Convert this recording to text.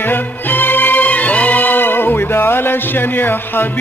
وده علشان يا حبيبي.